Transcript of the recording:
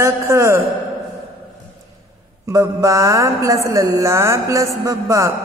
ख, बब्बा प्लस लल्ला प्लस बब्बा।